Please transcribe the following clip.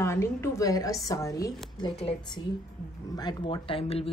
Planning to wear a sari, like let's see at what time will we.